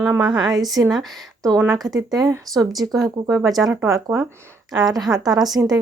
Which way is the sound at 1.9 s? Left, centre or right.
Right.